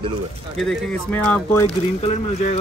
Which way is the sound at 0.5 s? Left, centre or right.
Centre.